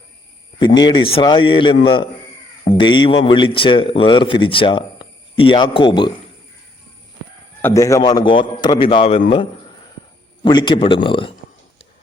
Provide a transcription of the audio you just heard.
പിന്നീട് ഇസ്രായേൽ എന്ന് ദൈവം വിളിച്ച് വേർതിരിച്ച യാക്കോബ്, അദ്ദേഹമാണ് ഗോത്രപിതാവെന്ന് വിളിക്കപ്പെടുന്നത്.